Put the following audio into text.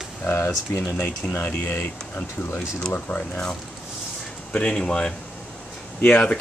It's being in 1898. I'm too lazy to look right now. But anyway, yeah, the